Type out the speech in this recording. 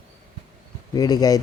వీడికైతే.